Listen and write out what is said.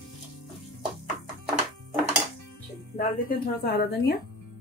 डाल देते हैं थोड़ा सा हरा धनिया।